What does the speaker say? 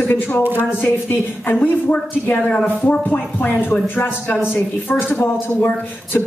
To control gun safety, and we've worked together on a 4-point plan to address gun safety. First of all, to work to